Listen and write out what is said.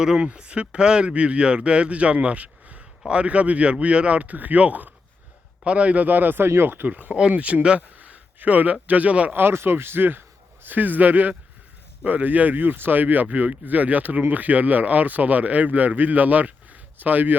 Süper bir yer değerli canlar. Harika bir yer. Bu yer artık yok. Parayla da arasan yoktur. Onun için de şöyle Cacalar Arsa Ofisi sizleri böyle yer yurt sahibi yapıyor. Güzel yatırımlık yerler, arsalar, evler, villalar sahibi.